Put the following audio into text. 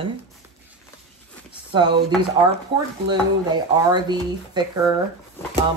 So these are poured glue. They are the thicker.